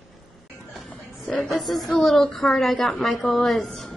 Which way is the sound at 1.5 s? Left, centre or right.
Centre.